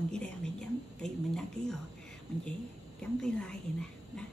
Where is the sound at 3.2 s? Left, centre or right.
Centre.